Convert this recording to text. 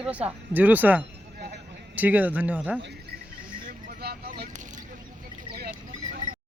06. 06. ठीक आहे, धन्यवाद. हा.